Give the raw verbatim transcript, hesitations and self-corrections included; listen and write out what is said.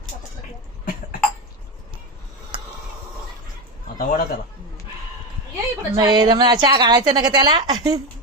आता वडा त्याला. नाही, मग चहा घालायचं ना का त्याला?